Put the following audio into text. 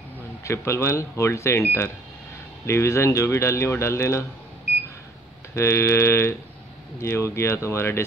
111 hold से inter, division जो भी डालनी है वो डाल देना। फिर ये हो गया तुम्हारा।